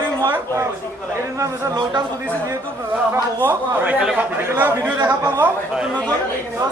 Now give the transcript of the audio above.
মই কেইদিনমান পিছত লকডাউন খুলিছে যিহেতু হ'ব, একেলগে ভিডিঅ' দেখা পাব নতুন নতুন।